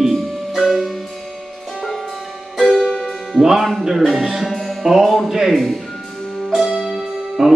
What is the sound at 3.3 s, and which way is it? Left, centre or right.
Music, centre.